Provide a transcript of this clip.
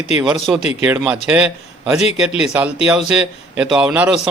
વર્ષોથી ઘેડમાં છે. હજી કેટલી ચાલતી આવશે એ તો આવનારો.